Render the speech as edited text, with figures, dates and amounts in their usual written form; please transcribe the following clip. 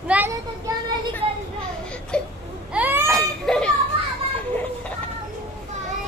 मैंने तो क्या, मैं निकल रहा हूँ।